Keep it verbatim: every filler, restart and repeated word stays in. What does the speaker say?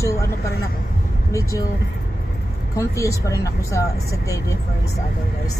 Ano pa rin ako, medyo confused pa rin ako sa, sa day difference sa other guys.